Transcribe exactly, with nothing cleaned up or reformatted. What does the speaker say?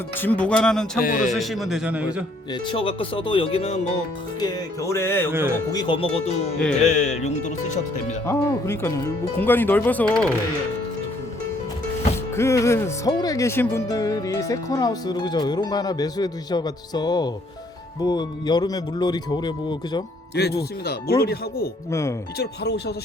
짐 보관하는 창고로 예. 쓰시면 되잖아요, 그죠? 예, 치워갖고 써도 여기는 뭐 크게 겨울에 여기서 예. 뭐 고기 거먹어도 예. 될 용도로 쓰셔도 됩니다. 아, 그러니까요. 뭐 공간이 넓어서 예, 예. 그 서울에 계신 분들이 세컨 하우스로, 그죠? 이런 거 하나 매수해 두셔가지고 뭐 여름에 물놀이, 겨울에 뭐, 그죠? 예, 그리고 좋습니다. 물놀이 하고 네. 이쪽으로 바로 오셔서.